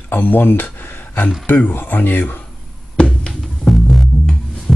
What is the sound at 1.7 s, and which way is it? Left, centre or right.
Speech, left.